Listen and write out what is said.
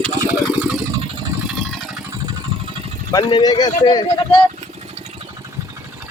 পানি নেমে গেছে।